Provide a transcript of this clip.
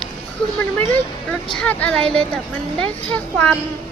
คือมันไม่ได้รสชาติอะไรเลย แต่มันได้แค่ความ